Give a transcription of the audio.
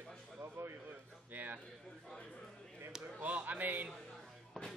Bobo, you lose. Yeah. Game two? Well, I mean,